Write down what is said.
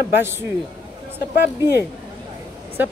Bâchure. C'est pas bien. C'est